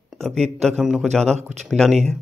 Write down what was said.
अभी तक हम लोग को ज़्यादा कुछ मिला नहीं है।